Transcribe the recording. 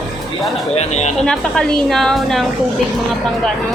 Yan ba yan? Yan. So napakalinaw ng tubig, mga pangga, no?